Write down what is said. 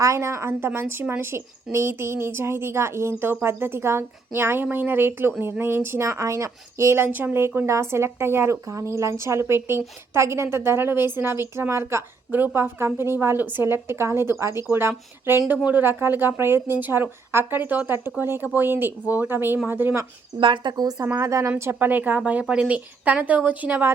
ఆయన అంత మంచి మనిషి. నీతి నిజాయితీగా ఎంతో పద్ధతిగా న్యాయమైన రేట్లు నిర్ణయించిన ఆయన ఏ లంచం లేకుండా సెలెక్ట్ అయ్యారు. కానీ లంచాలు పెట్టి తగినంత ధరలు వేసిన విక్రమార్క group of company వాళ్ళు సెలెక్ట్ కాలేదు. అది కూడా 2-3 రకాలుగా ప్రయత్నించారు. అక్కడితో తట్టుకోలేకపోయింది ఓటమి మధురిమ. భర్తకు సమాధానం చెప్పలేక భయపడింది. తనతో వచ్చిన వారి.